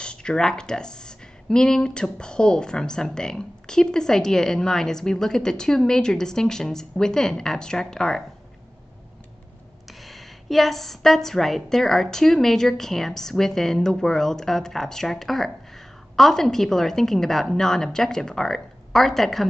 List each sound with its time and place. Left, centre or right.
0.0 s a woman's voice: centre
9.8 s a woman's voice: centre